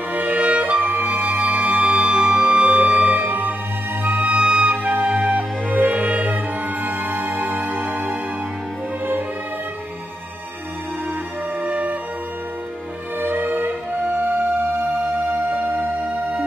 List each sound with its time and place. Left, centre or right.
0.1 s music: right
4.2 s music: right
5.3 s music: right
11.6 s music: right
13.2 s music: right